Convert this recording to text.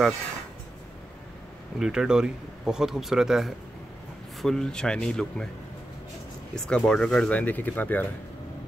साथ ग्लिटर डोरी बहुत खूबसूरत है, full shiny look में। इसका बॉर्डर का डिज़ाइन देखिए कितना प्यारा है।